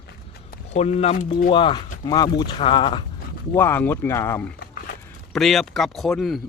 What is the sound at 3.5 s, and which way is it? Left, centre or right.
Speech, left.